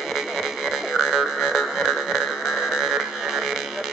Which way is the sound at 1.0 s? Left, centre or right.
Centre.